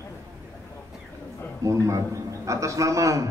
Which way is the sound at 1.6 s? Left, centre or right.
Right.